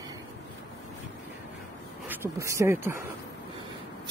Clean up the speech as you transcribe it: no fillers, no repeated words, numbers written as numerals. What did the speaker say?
Чтобы вся эта.